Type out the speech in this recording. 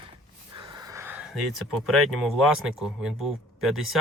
Дивіться, попередньому власнику він був 50.